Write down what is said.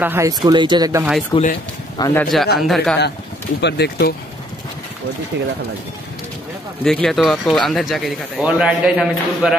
High school है, एकदम high school है। अंदर का ऊपर देख तो देख लिया तो आपको अंदर जाके दिखाता है। All right guys, हम स्कूल पर।